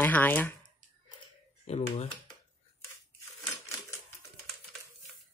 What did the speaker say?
Hai á. Mọi người.